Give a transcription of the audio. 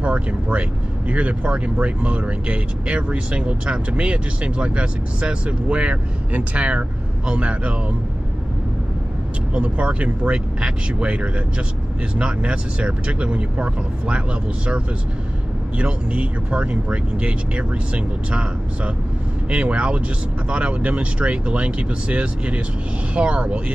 Parking brake. You hear the parking brake motor engage every single time. To me, it just seems like that's excessive wear and tear on that on the parking brake actuator that just is not necessary, particularly when you park on a flat level surface. You don't need your parking brake engaged every single time. So anyway, I thought I would demonstrate the lane keep assist. It is horrible.